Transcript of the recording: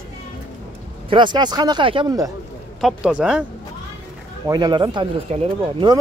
Kraskasi qanaqa aka bunda? Top-toza, ha? Oynalar ham tonirovkalari bor.